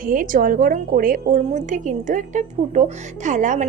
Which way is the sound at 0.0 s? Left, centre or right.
Right.